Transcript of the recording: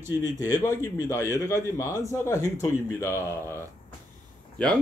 일진이 대박입니다. 여러가지 만사가 형통입니다.